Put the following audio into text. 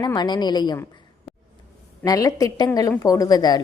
மனநிலையும் நல்ல திட்டங்களும் போடுவதால்.